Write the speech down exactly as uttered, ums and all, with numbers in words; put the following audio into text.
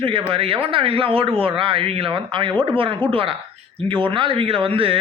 கேட்பாரு, எவன்டா அவங்களாம் ஓட்டு போடுறான், இவங்கள வந்து அவங்க ஓட்டு போடுறான்னு கூட்டு வாடா, இங்கே ஒரு நாள் இவங்கள வந்து.